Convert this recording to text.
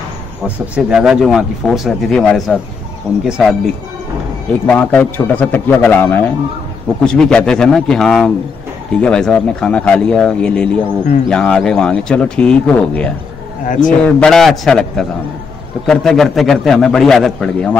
और सबसे ज़्यादा जो वहाँ की फोर्स रहती थी हमारे साथ, उनके साथ भी एक वहाँ का एक छोटा सा तकिया कलाम है, वो कुछ भी कहते थे ना कि हाँ ठीक है भाई साहब आपने खाना खा लिया, ये ले लिया, वो यहाँ आ गए वहाँ आ गए, चलो ठीक हो गया। ये बड़ा अच्छा लगता था हमें। तो करते करते करते हमें बड़ी आदत पड़ गई। हम।